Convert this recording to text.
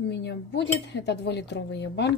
У меня будет, это 2-литровые банки.